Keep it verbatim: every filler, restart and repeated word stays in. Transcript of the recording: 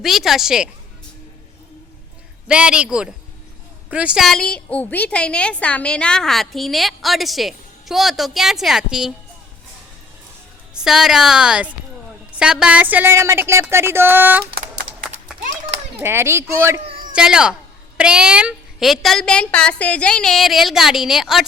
ઊભી થશે. Very good. કૃષાલી ઊભી થઈને સામેના હાથીને અડશે. જો તો ક્યાં છે હાથી? સરસ, શાબાશ. ચલો, એના માટે ક્લેપ કરી દો. Very good. ચલો, પ્રેમ હેતલબેન પાસે જઈને રેલગાડીને અડશે.